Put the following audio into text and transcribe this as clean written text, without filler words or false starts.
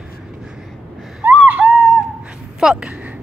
Fuck.